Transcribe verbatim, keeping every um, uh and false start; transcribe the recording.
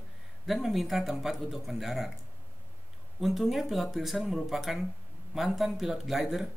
dan meminta tempat untuk mendarat. Untungnya pilot Pearson merupakan mantan pilot glider.